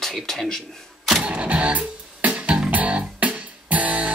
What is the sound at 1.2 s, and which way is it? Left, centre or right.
Music, right.